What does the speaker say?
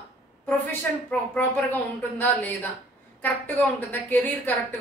Profession ప్రాపర్గా ఉంటుందా లేదా, కరెక్ట్గా ఉంటుందా, కెరీర్ కరెక్ట్గా.